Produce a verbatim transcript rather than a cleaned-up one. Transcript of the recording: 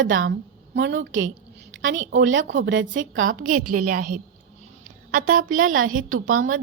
बदाम, मनुके आणि ओल्या खोबऱ्याचे काप घेतलेले आहेत. आता आपल्याला हे तुपामध्ये.